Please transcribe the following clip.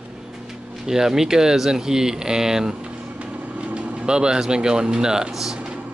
Yeah, Mika is in heat and Bubba has been going nuts.